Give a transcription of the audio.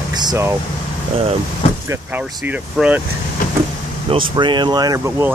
So we've got the power seat up front, no spray-in liner, but we'll